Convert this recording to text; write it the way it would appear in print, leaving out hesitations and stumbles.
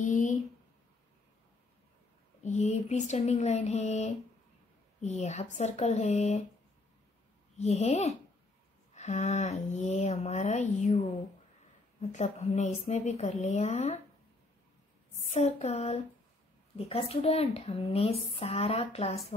ये भी standing line है, ये हाफ सर्कल है, ये है, हाँ ये हमारा यू, मतलब हमने इसमें भी कर लिया सर्कल। देखा स्टूडेंट, हमने सारा क्लास।